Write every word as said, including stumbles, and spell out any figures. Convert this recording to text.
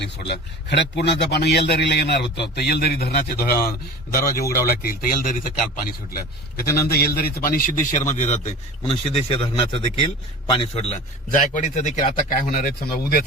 सोडलं. खडकपूर्णाचं पाणी येलदरीला येणार होतं, तर येलदरी धरणाचे ध- दरवाजे उघडावे लागतील, तर येलदरीचं काल पाणी सोडलं. त्याच्यानंतर येलदरीचं पाणी सिद्धेश्वरमध्ये जाते, म्हणून सिद्धेश्वर धरणाचं देखील पाणी सोडलं. जायकवाडीचं देखील आता काय होणार आहे, समजा उद्या.